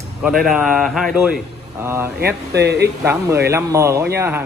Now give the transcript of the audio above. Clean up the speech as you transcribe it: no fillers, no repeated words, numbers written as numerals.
Còn đây là hai đôi STX 815M các bác nhá, hàng.